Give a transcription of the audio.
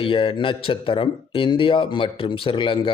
நட்சத்திரம் இந்தியா மற்றும் ஸ்ரீலங்கா.